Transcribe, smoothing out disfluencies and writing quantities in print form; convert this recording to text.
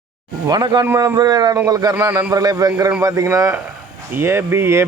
வணக்கம் நண்பர்களே, நான் உங்கள் கருணா. நண்பர்களே, இப்போ எங்கிறேன்னு பார்த்தீங்கன்னா ஏபிஏ.